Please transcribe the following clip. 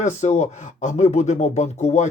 Весело, а ми будемо банкувати.